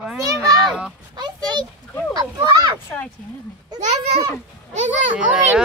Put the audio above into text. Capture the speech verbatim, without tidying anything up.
Wow. I see a black. Exciting, isn't it? There's a, there's an orange.